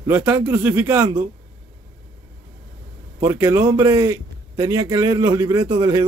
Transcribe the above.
Lo están crucificando porque el hombre tenía que leer los libretos del G2.